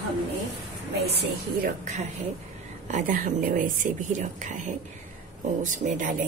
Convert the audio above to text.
हमने वैसे ही रखा है, आधा हमने वैसे भी रखा है, उसमें डालेंगे।